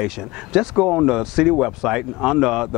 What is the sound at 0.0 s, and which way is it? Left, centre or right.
Speech, centre.